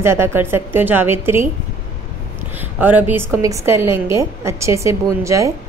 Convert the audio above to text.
ज़्यादा कर सकते हो जावित्री। और अभी इसको मिक्स कर लेंगे, अच्छे से भून जाए।